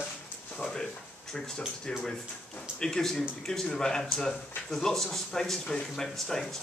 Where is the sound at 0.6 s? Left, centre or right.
Centre.